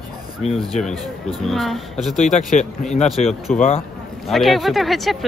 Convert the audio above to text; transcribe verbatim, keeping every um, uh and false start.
Z minus dziewięć plus minus. No. Znaczy to i tak się inaczej odczuwa, ale jak Tak jakby się trochę cieplej.